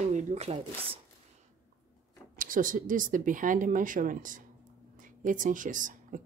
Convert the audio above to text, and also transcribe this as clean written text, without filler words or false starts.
It will look like this. So this is the behind the measurement, 8 inches.